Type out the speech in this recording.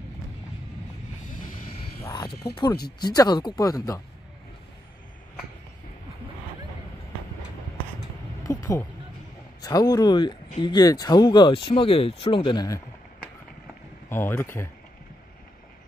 와, 저 폭포는 진짜 가서 꼭 봐야 된다. 폭포. 좌우로, 이게 좌우가 심하게 출렁대네. 이렇게.